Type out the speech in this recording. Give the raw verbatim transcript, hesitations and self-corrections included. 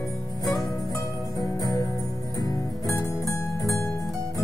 (no speech)